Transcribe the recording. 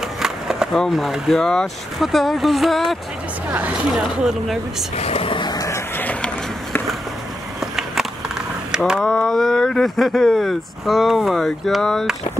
Oh my gosh. What the heck was that? I just got a little nervous. Oh, there it is. Oh my gosh.